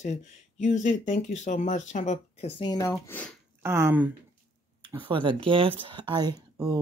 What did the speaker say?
To use it. Thank you so much, Chumba Casino, for the gift. I